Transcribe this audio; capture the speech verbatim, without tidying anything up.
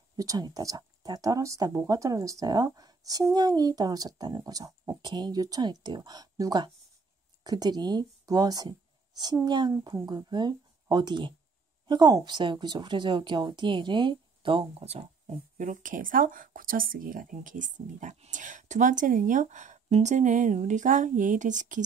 요청했다죠. 자, 떨어지다 뭐가 떨어졌어요? 식량이 떨어졌다는 거죠. 오케이, 요청했대요. 누가? 그들이 무엇을? 식량 공급을 어디에? 해가 없어요. 그죠? 그래서 여기 어디에를 넣은 거죠. 이렇게 해서 고쳐쓰기가 된 케이스입니다. 두 번째는요. 문제는 우리가 예의를 지키지